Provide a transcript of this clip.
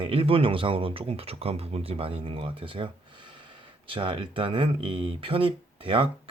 1분 영상으로는 조금 부족한 부분들이 많이 있는 것 같아서요. 자, 일단은 이 편입 대학.